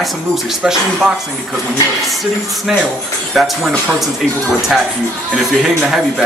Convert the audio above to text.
Nice and loose, especially in boxing, because when you're a sitting snail, that's when the person's able to attack you. And if you're hitting the heavy bag,